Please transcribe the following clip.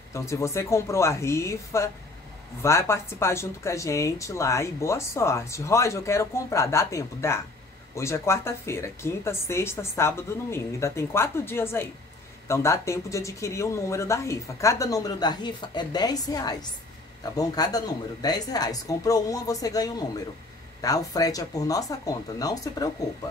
Então, se você comprou a rifa, vai participar junto com a gente lá e boa sorte. Roger, eu quero comprar. Dá tempo? Dá. Hoje é quarta-feira, quinta, sexta, sábado, domingo. Ainda tem 4 dias aí. Então dá tempo de adquirir o número da rifa. Cada número da rifa é R$ 10, tá bom? Cada número, R$ 10. Comprou uma, você ganha o número, tá? O frete é por nossa conta, não se preocupa.